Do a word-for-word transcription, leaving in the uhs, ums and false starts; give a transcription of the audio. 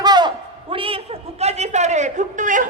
우리 국가 질서를 극도의.